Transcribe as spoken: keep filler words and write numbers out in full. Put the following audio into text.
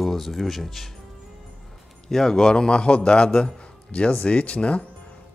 Viu, gente? E agora uma rodada de azeite, né?